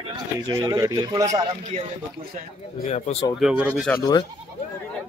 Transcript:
ये जो ये गाड़ी है। थोड़ा सा आराम किया है, भरपूर से। देखिए, यहाँ पर सौदे वगैरह भी चालू है।